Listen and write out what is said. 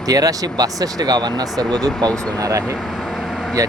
1362 गावांना सर्वदूर पाऊस होणार आहे. या.